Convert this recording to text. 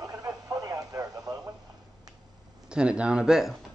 Turn it down a bit.